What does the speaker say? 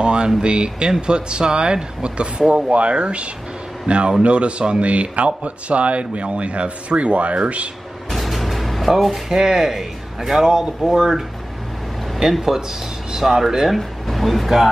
On the input side with the 4 wires. Now notice on the output side we only have 3 wires. Okay, I got all the board inputs soldered in. We've got